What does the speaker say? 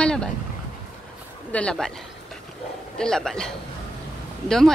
La balle. Donne la balle. Donne la balle. Donne-moi.